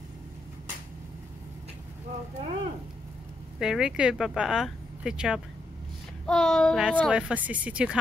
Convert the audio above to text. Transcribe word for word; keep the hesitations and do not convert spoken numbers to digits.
Well done. Very good, Baba. Good job. Oh. Let's wait for Sissy to come.